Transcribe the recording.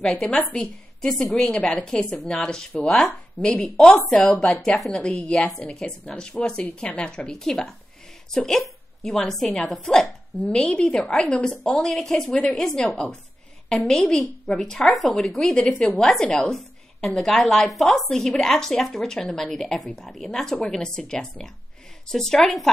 Right? They must be disagreeing about a case of not a shvua, maybe also, but definitely yes in a case of not a shvua, so you can't match Rabbi Akiva. So if you want to say now the flip, maybe their argument was only in a case where there is no oath. And maybe Rabbi Tarfon would agree that if there was an oath and the guy lied falsely, he would actually have to return the money to everybody. And that's what we're going to suggest now. So starting